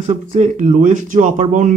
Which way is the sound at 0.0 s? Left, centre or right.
Right.